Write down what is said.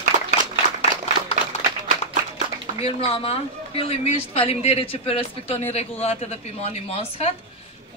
Mirëmbrama, fillimisht faleminderit që po respektoni rregullat edhe po i mani maskat.